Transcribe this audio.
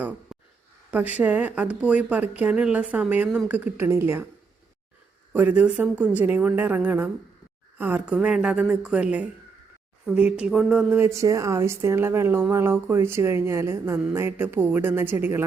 പക്ഷേ അത് പോയി പറിക്കാനുള്ള സമയം നമുക്ക് കിട്ടണില്ല. ഒരു ദിവസം കുഞ്ചിനെയും കൊണ്ട് ഇറങ്ങണം. ആർക്കും വേണ്ടാതെ നിൽക്കുമല്ലേ. വീട്ടിൽ കൊണ്ടുവന്ന് വെച്ച് ആവശ്യത്തിനുള്ള വെള്ളവും വളമൊക്കെ ഒഴിച്ചു കഴിഞ്ഞാൽ നന്നായിട്ട് പൂവിടുന്ന ചെടികളാണ്.